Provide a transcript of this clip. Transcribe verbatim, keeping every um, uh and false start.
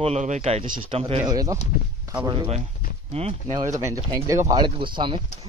बोलो भाई का सिस्टम फिर। नहीं हो तो खबर भाई। हम्म नहीं हो तो बहन फेंक देगा फाड़ के गुस्सा में।